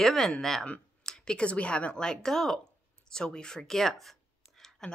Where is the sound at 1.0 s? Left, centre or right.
Centre.